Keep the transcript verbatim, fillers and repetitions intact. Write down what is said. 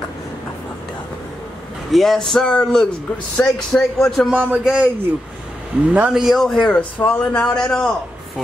I fucked up. Yes, sir. Looks shake, shake what your mama gave you. None of your hair is falling out at all.